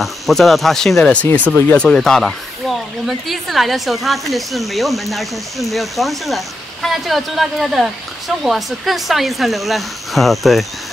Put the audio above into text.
不知道他现在的生意是不是越做越大了？哇，我们第一次来的时候，他这里是没有门的，而且是没有装修的。看来这个周大哥的生活是更上一层楼了。哈，对。